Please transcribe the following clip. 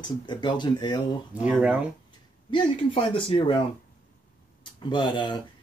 It's a Belgian ale. Year round? Yeah, you can find this year round. But